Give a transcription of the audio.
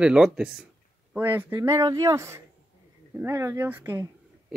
Elotes. Pues primero Dios que.